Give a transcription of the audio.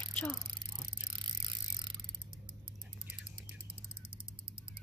Ciao.